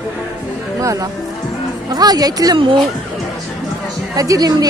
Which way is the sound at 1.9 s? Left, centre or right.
Right.